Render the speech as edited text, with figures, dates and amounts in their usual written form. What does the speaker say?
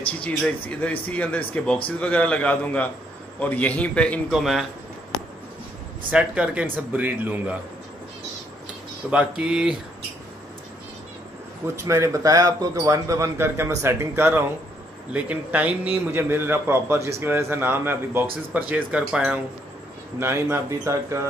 अच्छी चीज़ है। इधर इसी के अंदर इसके बॉक्सेस वगैरह लगा दूंगा और यहीं पे इनको मैं सेट करके इनसे ब्रीड लूँगा। तो बाकी कुछ मैंने बताया आपको कि one by one करके मैं सेटिंग कर रहा हूँ, लेकिन टाइम नहीं मुझे मिल रहा प्रॉपर, जिसकी वजह से ना मैं अभी बॉक्सेस परचेज़ कर पाया हूँ, ना ही मैं अभी तक।